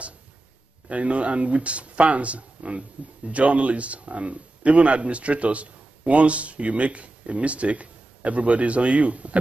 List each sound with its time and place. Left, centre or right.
0.8 s a man's voice: right